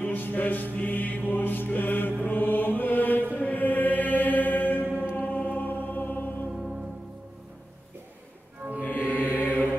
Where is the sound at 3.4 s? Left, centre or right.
Left.